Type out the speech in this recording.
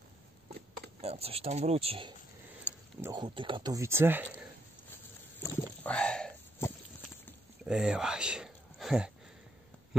A coś tam wróci do Huty Katowice. Ełaś.